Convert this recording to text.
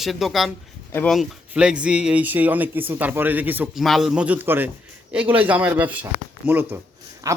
দোকান এবং ফ্লেক্সি এই সেই অনেক কিছু, তারপরে যে কিছু মাল মজুত করে, এগুলোই জামাইয়ের ব্যবসা মূলত।